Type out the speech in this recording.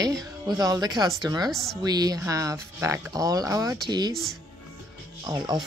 With all the customers, we have back all our teas, all of